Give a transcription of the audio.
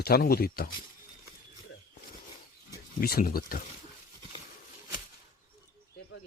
자전거도 있다. 미쳤는 것들.